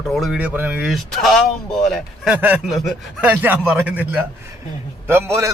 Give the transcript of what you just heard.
Troll video പറഞ്ഞ ഇഷ്ടം പോലെ എന്നത് ഞാൻ പറയുന്നില്ല. ഇഷ്ടം പോലെ.